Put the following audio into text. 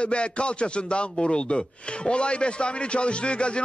Ve kalçasından vuruldu. Olay Bestami'nin çalıştığı gazino.